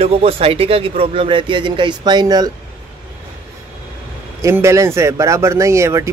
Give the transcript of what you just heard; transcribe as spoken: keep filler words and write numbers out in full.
लोगों को साइटिका की प्रॉब्लम रहती है, जिनका स्पाइनल इम्बैलेंस है, बराबर नहीं है।